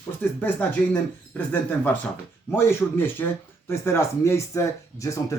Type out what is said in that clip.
Po prostu jest beznadziejnym prezydentem Warszawy. Moje Śródmieście to jest teraz miejsce, gdzie są tylko